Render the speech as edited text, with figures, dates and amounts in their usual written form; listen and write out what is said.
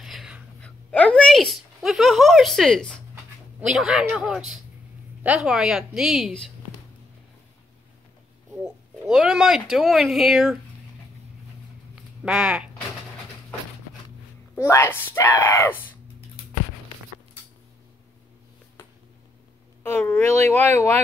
A race with the horses! We don't have no horse. That's why I got these. What am I doing here? Bye. Let's do this! Oh, really? Why?